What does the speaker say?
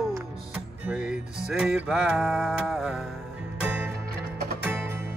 Afraid to say bye.